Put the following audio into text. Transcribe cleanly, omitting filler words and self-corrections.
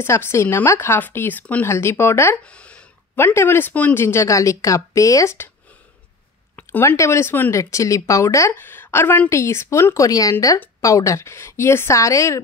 हिसाब से नमक, हाफ टी स्पून हल्दी powder, 1 table spoon ginger garlic का paste, 1 tablespoon red chilli powder और 1 teaspoon coriander powder. ये सारे